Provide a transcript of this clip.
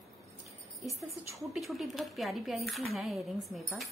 इस तरह से छोटी छोटी बहुत प्यारी प्यारी सी हैं इयररिंग्स मेरे पास।